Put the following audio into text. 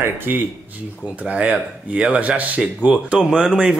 Marquei de encontrar ela e ela já chegou tomando uma